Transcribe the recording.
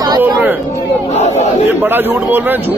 बोल रहे हैं, ये बड़ा झूठ बोल रहे हैं।